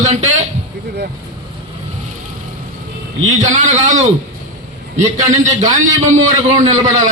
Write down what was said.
అంటే ఈ జనాలు కాదు, ఇక్కడి నుంచి గాంధీ బొమ్మ వరకు నిలబడాలి.